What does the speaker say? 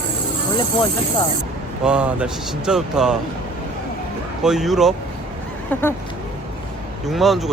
원래 부어 있었어. 와, 날씨 진짜 좋다. 거의 유럽. 6만 원 주고.